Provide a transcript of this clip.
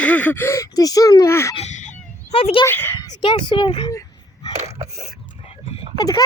Düşün ya. Hadi gel. Gel şuraya. Hadi.